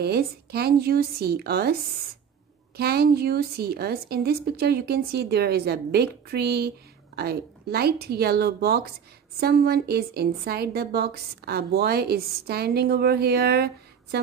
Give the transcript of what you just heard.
Is can you see us? Can you see us? In this picture you can see there is a big tree, a light yellow box. Someone is inside the box. A boy is standing over here.